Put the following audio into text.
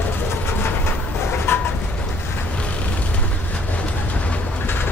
(no speech)